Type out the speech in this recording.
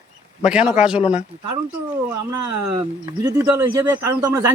বা কেন কাজ হলো না? কারণ তো আমরা বিরোধী দল হিসেবে কারণ তো আমরা জানি।